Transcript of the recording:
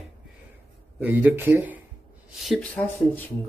이렇게 14cm인가?